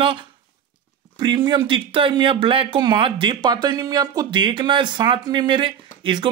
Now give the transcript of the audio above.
Premium दिखता है, मैं ब्लैक को मात दे पाता ही नहीं। मैं आपको देखना है साथ में मेरे इसको।